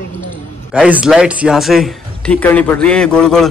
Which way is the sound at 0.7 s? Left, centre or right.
Centre.